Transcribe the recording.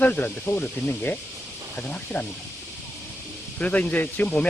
보살들한테 소원을 빌는 게 가장 확실합니다. 그래서 이제 지금 보면.